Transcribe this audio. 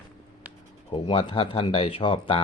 ผมว่าถ้าท่านใดชอบตาม